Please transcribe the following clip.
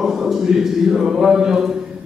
توجيه التهيئة العمرانية.